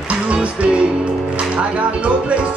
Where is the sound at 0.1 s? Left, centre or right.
Right.